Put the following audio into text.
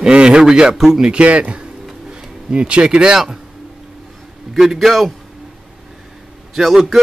And here we got Pootin the cat. You can check it out. You good to go? Does that look good?